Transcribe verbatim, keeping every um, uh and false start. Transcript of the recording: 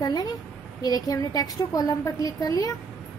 कर लेंगे। ये देखिए हमने text two column पर क्लिक कर लिया।